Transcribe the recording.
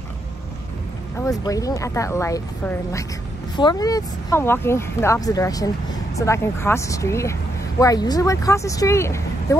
I was waiting at that light for like 4 minutes. I'm walking in the opposite direction so that I can cross the street where I usually would cross the street. There